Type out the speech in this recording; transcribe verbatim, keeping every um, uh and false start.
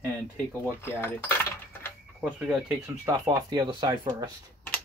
And take a look at it. Of course, we gotta take some stuff off the other side first.